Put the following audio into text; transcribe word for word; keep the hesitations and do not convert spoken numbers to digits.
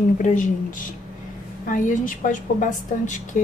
Pra gente. Aí a gente pode pôr bastante queijo.